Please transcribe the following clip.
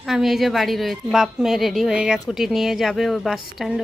আমি এই যে বাড়ি রয়েছে, বাপ মেয়ে রেডি হয়ে গেছে, স্কুটি নিয়ে যাবে ওই বাস স্ট্যান্ড।